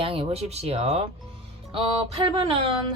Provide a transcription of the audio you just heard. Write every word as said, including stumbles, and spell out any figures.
양해 보십시오. 어, 팔 번은.